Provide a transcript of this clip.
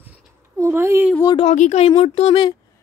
ओ भाई वो डॉगी का इमोट तो हमें।